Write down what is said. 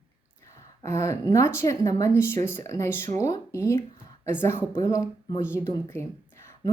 Наче на мене щось найшло і захопило мої думки.